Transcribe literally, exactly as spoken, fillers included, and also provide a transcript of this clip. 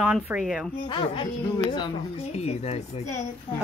On for you. Oh, Who is um who's he that like?